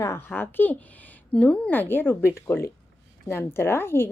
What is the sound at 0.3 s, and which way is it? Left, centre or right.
Speech, left.